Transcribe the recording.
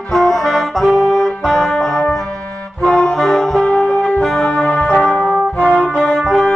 ปาปาปาปา ปา